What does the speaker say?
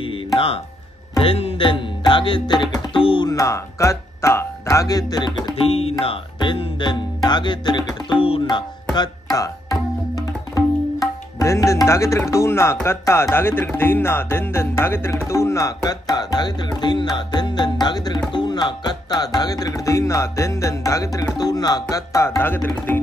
ना दिन दिन धागे तिरकट तू ना कत्ता धागे तिरकट दीना दिन दिन धागे तिरकट तू ना कत्ता दिन दिन धागे तिरकट तू ना कत्ता धागे तिरकट दीना दिन दिन धागे तिरकट तू ना कत्ता धागे तिरकट दीना दिन दिन धागे तिरकट तू ना कत्ता धागे तिरकट दीना दिन दिन धागे तिरकट तू ना कत्ता धागे तिरकट।